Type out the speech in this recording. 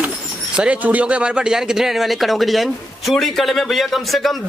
Sir ये चूड़ियों के हमारे पास डिजाइन कितने रहने वाले, कड़ों के डिजाइन? चूड़ी कड़े में भैया कम से कम।